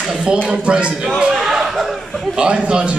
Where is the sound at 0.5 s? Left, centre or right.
Right.